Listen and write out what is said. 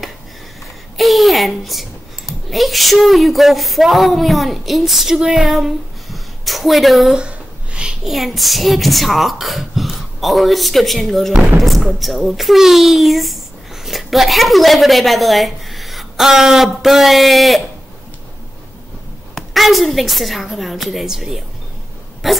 And make sure you go follow me on Instagram, Twitter, and TikTok. All in the description. Go join my Discord server, please. But happy Labor Day, by the way. But I have some things to talk about in today's video. Let's